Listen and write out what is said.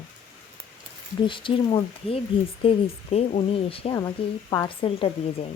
বৃষ্টির মধ্যে ভিজতে ভিজতে উনি এসে আমাকে এই পার্সেলটা দিয়ে যায়।